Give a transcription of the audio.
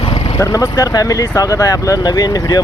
तर नमस्कार फॅमिली, स्वागत आहे आपलं नवीन व्हिडिओ.